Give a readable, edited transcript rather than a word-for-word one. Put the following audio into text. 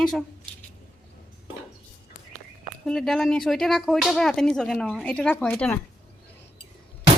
এসো, ফুলের ডালা নিয়ে এসো। ওইটা রাখো, ওইটা হাতে নিছো কেন? এটা রাখো, এটা না।